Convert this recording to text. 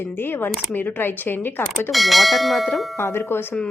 Once మీరు try చేయండి. కాకపోతే వాటర్ మాత్రం ఆవిరి కోసం.